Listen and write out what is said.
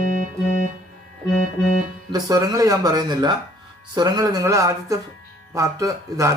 എന്റെ സ്വരങ്ങൾ ഞാൻ പറയുന്നില്ല. സ്വരങ്ങൾ നിങ്ങൾ ആദ്യത്തെ പാർട്ട്.